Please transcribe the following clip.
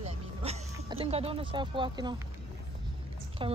I think I don't know self walk, you know.